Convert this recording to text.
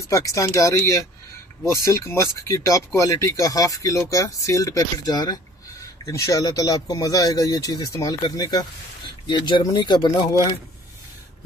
पाकिस्तान जा रही है वो सिल्क मस्क की टॉप क्वालिटी का हाफ किलो का सील्ड पैकेट जा रहा है। इंशाअल्लाह ताला आपको मज़ा आएगा ये चीज़ इस्तेमाल करने का। ये जर्मनी का बना हुआ है।